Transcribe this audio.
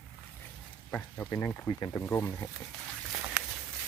ไปเราไปนั่งคุยกันตรงร่มนะฮะ